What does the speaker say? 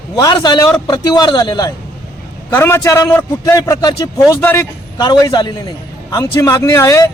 वार झाल्यावर प्रतिवार झालेला आहे. कर्मचाऱ्यांवर कुठल्याही प्रकारची फौजदारी कारवाई झालेली नाही. आमची मागणी आहे.